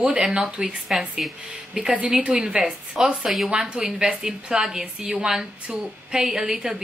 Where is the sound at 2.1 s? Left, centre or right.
Centre.